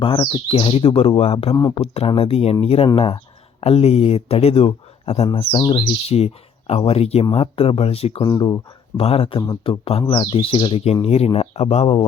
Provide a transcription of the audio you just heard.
ಭಾರತಕ್ಕೆ ಹರಿದು ಬರುವ ಬ್ರಹ್ಮಪುತ್ರ ನದಿಯ ನೀರನ್ನು ಅಲ್ಲಿಯೇ ತಡೆದು ಅದನ್ನು ಸಂಗ್ರಹಿಸಿ ಅವರಿಗೆ ಮಾತ್ರ ಬಳಸಿಕೊಂಡು ಭಾರತ ಮತ್ತು ಬಾಂಗ್ಲಾದೇಶಗಳಿಗೆ ನೀರಿನ ಅಭಾವವನ್ನು.